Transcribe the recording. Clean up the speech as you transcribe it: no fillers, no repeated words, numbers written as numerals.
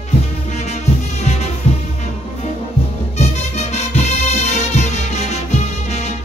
(no speech)